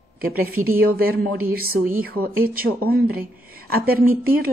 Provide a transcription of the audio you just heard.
Que prefirió ver morir su hijo hecho hombre a permitir.